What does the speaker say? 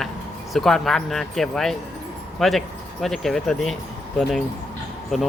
สุกรพันธุ์นะเก็บไว้ ว่าจะเก็บไว้ตัวนี้ตัวหนึ่งตัวโน้น